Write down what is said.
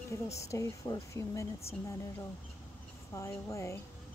It'll stay for a few minutes and then it'll fly away.